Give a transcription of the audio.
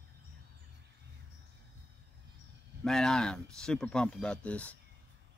Man, I am super pumped about this.